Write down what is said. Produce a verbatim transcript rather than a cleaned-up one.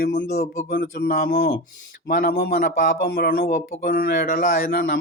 ముందు ఒప్పుకొనుచున్నాము. మనము మన పాపములను ఒప్పుకొనిన యెడల ఆయన.